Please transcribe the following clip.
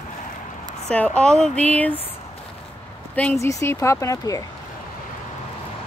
So all of these things you see popping up here.